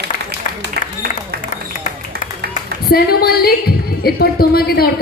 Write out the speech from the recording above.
স্যানু মল্লিক, এরপর তোমাকে দরকার।